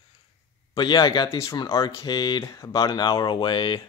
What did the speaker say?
But yeah, I got these from an arcade about an hour away.